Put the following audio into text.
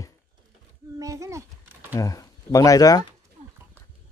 Mẹ thế này. À, bằng này thôi á?